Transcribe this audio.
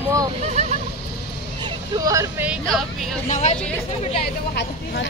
तू और मैं ही काफी। नवाज किसने बिठाया था वो हाथ?